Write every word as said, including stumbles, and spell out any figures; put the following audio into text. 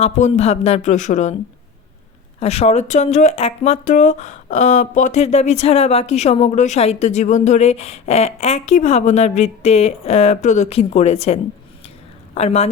আপন ভাবনার প্রসরণ। আর শরৎচন্দ্র একমাত্র পথের দাবি ছাড়া বাকি সমগ্র সাহিত্য জীবন ধরে একই ভাবনার বৃত্তে প্রদক্ষিণ করেছেন। আর।